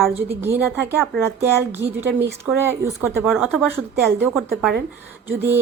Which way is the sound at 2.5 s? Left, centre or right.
Centre.